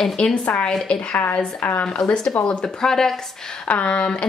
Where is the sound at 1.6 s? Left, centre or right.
Left.